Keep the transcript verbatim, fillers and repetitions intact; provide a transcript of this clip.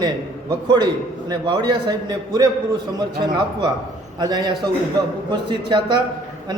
વખોડી અને બાવળિયા સાહેબને પૂરેપૂરું સમર્થન આપવા આજે અહીંયા સૌ ઉપસ્થિત થયા હતા. અને